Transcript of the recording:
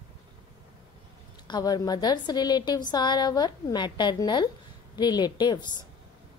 Our mother's relatives are our maternal relatives.